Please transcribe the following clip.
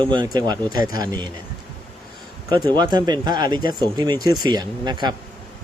เมืองจังหวัดอุทัยธานีเนี่ย ก็ถือว่าท่านเป็นพระอริยสงฆ์ที่มีชื่อเสียงนะครับ